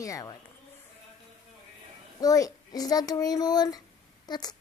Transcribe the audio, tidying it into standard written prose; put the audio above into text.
That one. Wait, is that the rainbow one? That's